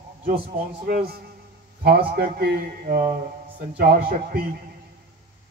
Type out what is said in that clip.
जो स्पॉन्सर्स, खास करके संचार शक्ति।